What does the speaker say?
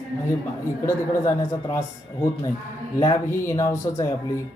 म्हणजे इकडं तिकडं जाण्याचा त्रास होत नाही. लॅब ही इनहाऊसच आहे आपली.